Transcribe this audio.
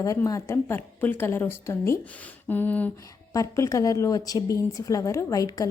మాత్రం purple colour వస్తుంది. Purple కలర్లో వచ్చే beans flower white colour.